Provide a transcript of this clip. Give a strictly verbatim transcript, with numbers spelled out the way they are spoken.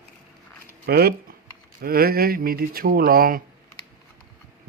ปึ๊บ เอ้ยเอ้ยมีทิชชู่รอง